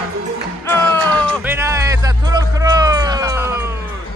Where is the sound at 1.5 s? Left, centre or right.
Centre.